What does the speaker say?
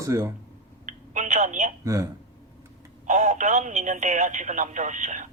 운전이요? 네. 면허는 있는데 아직은 안 배웠어요.